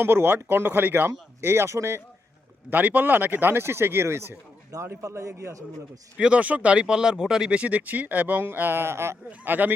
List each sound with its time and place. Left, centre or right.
0.0 s speech: right
2.6 s speech: right
4.7 s a man's voice: right
5.0 s speech: right
6.1 s speech: centre; by 9.1 s right
9.4 s speech: right